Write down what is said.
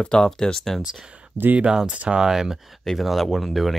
Liftoff distance, debounce time, even though that wouldn't do